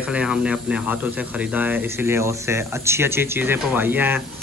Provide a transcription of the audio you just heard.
हमने अपने हाथों से ख़रीदा है, इसीलिए उससे अच्छी अच्छी चीज़ें पवाई हैं।